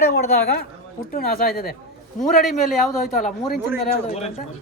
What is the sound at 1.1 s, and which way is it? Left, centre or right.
Speech, left.